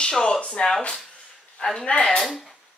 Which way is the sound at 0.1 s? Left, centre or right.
Centre.